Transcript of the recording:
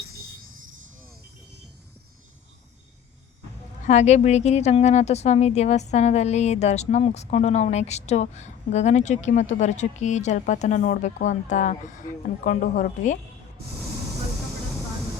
ಹಾಗೆ ಬಿಳಿಗಿರಿ ರಂಗನಾಥ ಸ್ವಾಮಿ ದೇವಸ್ಥಾನದಲ್ಲಿ ದರ್ಶನ ಮುಗಿಸ್ಕೊಂಡು ನಾವು ನೆಕ್ಸ್ಟು ಗಗನಚುಕ್ಕಿ ಮತ್ತು ಭರಚುಕ್ಕಿ ಜಲಪಾತನ ನೋಡಬೇಕು ಅಂತ ಅಂದ್ಕೊಂಡು ಹೊರಟ್ವಿ.